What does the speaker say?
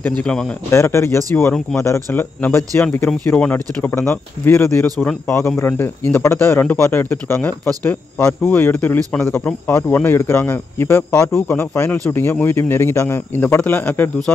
தெரிஞ்சுக்கலாம் வாங்க. Director SU Arunkumar டைரக்ஷனில் நம்ம சியான் விக்ரம் ஹீரோவா நடிச்சிட்டு இருக்க படம் தான் வீரதீர சூரன் பாகம் 2. இந்த படத்தை ரெண்டு பார்ட்டாக எடுத்துட்டு இருக்காங்க. ஃபர்ஸ்ட் பார்ட் 2 எடுத்து ரிலீஸ் பண்ணதுக்கப்புறம் பார்ட் 1 எடுக்கிறாங்க. இப்போ பார்ட் 2க்கான ஃபைனல் ஷூட்டிங்கை மூவி டீம் நெருங்கிட்டாங்க. இந்த படத்தில் ஆக்டர் துஷார்.